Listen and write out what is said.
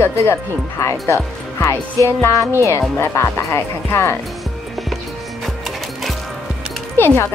这个品牌的海鲜拉面，我们来把它打开来看看。面条。